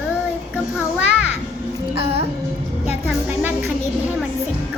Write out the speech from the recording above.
ย ก็เพราะว่า อยากทำการบ้านคณิตให้มันเสร็จก่อน